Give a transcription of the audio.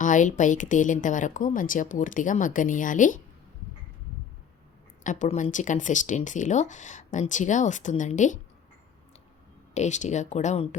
Oil పైకి తేలేంత వరకు మంచిగా పూర్తిగా మగ్గనియాలి. అప్పుడు మంచి కన్సిస్టెన్సీలో మంచిగా వస్తుందండి, టేస్టీగా కూడా ఉంటుంది.